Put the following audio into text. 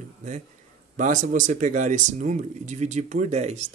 né? Basta você pegar esse número e dividir por 10.